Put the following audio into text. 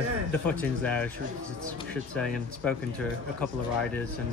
The footings there, I should say, and spoken to a couple of riders, and.